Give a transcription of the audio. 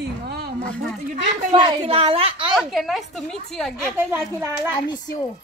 Oh, mabuti. You did Ako'y fine. Nakilala. Ay, Okay, nice to meet you again. Ako'y nakilala. I miss you.